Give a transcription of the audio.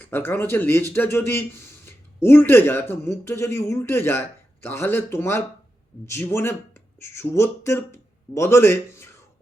তার কারণ হচ্ছে লেজটা যদি উল্টে যায়, অর্থাৎ মুখটা যদি উল্টে যায়, তাহলে তোমার জীবনে শুভত্বের বদলে।